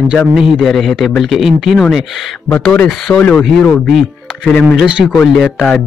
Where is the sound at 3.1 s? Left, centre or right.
Centre.